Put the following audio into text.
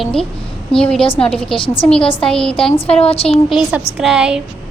New videos notifications మీకు వస్తాయి. Thanks for watching. Please subscribe.